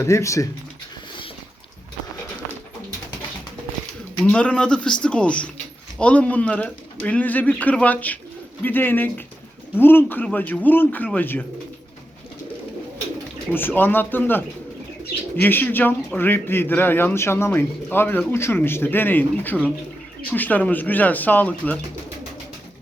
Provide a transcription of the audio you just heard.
Hepsi. Bunların adı fıstık olsun. Alın bunları. Elinize bir kırbaç, bir değnek. Vurun kırbacı, vurun kırbacı. Bu anlattığımda Yeşilcam repliğidir ha, yanlış anlamayın. Abiler uçurun işte, deneyin, uçurun. Kuşlarımız güzel, sağlıklı.